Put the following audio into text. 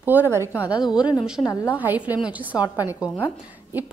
போகிற வரைக்கும், அதாவது ஒரு நிமிஷம் நல்லா ஹை ஃப்ளேமில் வச்சு சாட் பண்ணிக்கோங்க. இப்போ